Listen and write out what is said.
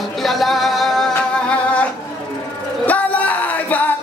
Illallah. La la.